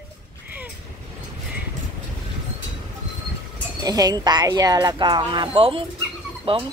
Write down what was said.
Hiện tại giờ là còn 4.